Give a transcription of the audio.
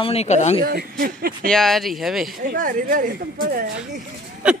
नहीं करांगे यार ही है वे।